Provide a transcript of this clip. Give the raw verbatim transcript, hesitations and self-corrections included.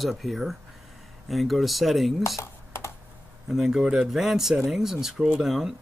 Up here and go to settings, and then go to advanced settings and scroll down.